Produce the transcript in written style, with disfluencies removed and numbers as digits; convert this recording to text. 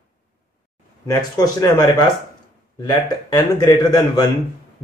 Next question है हमारे पास, let n greater than 1।